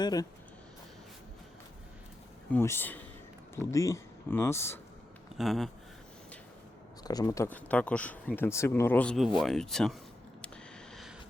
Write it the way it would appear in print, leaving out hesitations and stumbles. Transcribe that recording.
Ось плоди у нас, скажімо так, також інтенсивно розвиваються.